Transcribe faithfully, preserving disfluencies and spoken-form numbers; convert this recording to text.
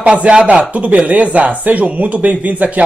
Rapaziada, tudo beleza? Sejam muito bem-vindos aqui a